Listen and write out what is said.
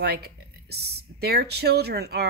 Like, their children are.